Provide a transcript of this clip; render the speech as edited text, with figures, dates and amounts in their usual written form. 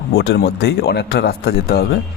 বোটের মধ্যেই অনেকটা রাস্তা যেতে হবে।